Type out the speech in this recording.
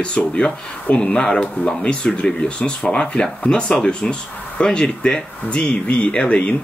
Oluyor. Onunla araba kullanmayı sürdürebiliyorsunuz falan filan. Nasıl alıyorsunuz? Öncelikle DVLA'in